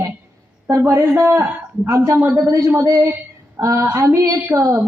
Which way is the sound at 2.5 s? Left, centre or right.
Right.